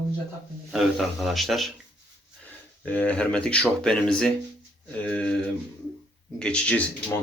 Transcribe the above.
Evet arkadaşlar. Hermetik şofbenimizi geçici.